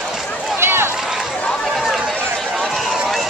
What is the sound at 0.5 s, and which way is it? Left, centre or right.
Run, right.